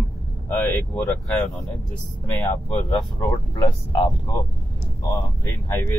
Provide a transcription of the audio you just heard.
एक वो रखा है उन्होंने, जिसमें आपको rough road plus आपको प्लेन हाईवे।